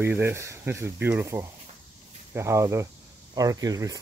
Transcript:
You this. This is beautiful. How the arc is reflected.